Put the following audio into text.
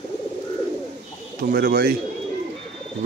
तो मेरे भाई।